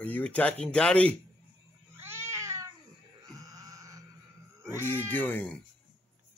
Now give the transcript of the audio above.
Are you attacking Daddy? What are you doing?